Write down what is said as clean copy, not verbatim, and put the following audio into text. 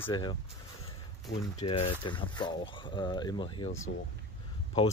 Her. Und dann habt ihr auch immer hier so Pause.